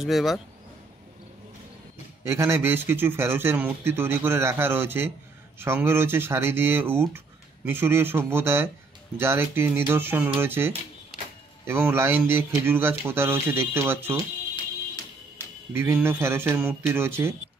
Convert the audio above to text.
এবার এখানে বেশ কিছু ফেরোসের মূর্তি তৈরি করে রাখা রয়েছে। সঙ্গে রয়েছে সারি দিয়ে উট, মিশরীয় সভ্যতায় যার একটি নিদর্শন রয়েছে, এবং লাইন দিয়ে খেজুর গাছ পোতা রয়েছে দেখতে পাচ্ছ। বিভিন্ন ফেরোসের মূর্তি রয়েছে।